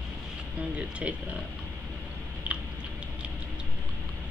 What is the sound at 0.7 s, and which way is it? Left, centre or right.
Speech, centre.